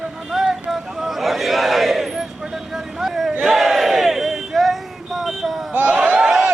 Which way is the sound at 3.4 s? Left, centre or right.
Centre.